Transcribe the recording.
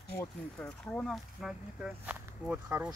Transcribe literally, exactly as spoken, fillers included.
Плотненькая крона набитая. Вот хороший.